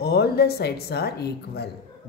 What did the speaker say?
All the sides are equal.